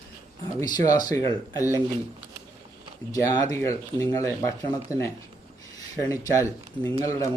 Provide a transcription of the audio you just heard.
അവിശ്വാസികൾ അല്ലെങ്കിൽ ജാതികൾ നിങ്ങളെ ഭക്ഷണത്തിന് ക്ഷണിച്ചാൽ നിങ്ങളുടെ